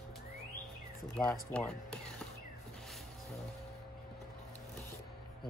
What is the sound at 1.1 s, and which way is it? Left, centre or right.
Speech, centre.